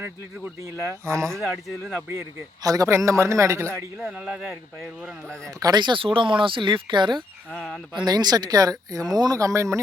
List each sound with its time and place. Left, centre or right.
1.0 s speech: right
1.4 s speech: centre
2.6 s a man's voice: right
2.9 s speech: right
4.0 s speech: centre
5.5 s a man's voice: right
5.8 s speech: right
7.5 s speech: centre
7.9 s speech: right